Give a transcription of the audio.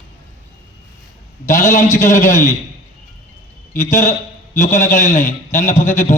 दादाला आमची कदर कळली, इतर लोकांना कळली नाही. त्यांना फक्त ते.